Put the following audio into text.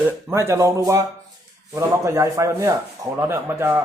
ไม่จะลองดูว่า เวลาเราขยายไฟวันเนี้ยของเราเนี่ยมันจะ